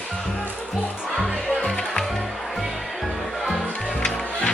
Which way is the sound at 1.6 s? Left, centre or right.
Centre.